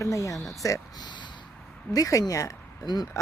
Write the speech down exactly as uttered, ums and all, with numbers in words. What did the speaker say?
Пранаяна — це дихання.